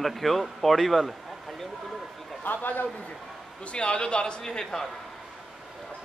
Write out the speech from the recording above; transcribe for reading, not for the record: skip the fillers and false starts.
रखियो पौड़ी वाल। आप आ जाओ नीचे। तुसी आ जाओ दारा सिंह जी, हेठा आ जाओ।